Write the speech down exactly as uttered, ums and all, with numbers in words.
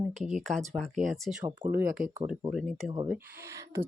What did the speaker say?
কী কী কাজ বাকি আছে সবগুলোই এক এক করে করে নিতে হবে। তো।